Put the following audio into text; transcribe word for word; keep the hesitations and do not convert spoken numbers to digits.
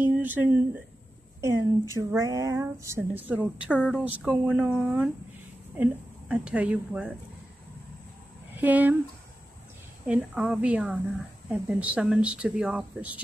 And, and giraffes and his little turtles going on. And I tell you what, him and Aviana have been summoned to the office.